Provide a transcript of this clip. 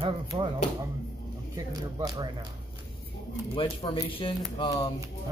Having fun. I'm kicking your butt right now. Wedge formation.